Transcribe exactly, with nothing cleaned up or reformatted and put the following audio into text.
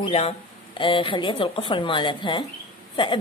الأولى خليت القفل مالتها.